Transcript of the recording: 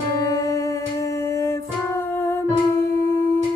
Re, fa, mi.